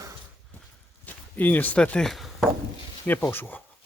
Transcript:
I niestety nie poszło.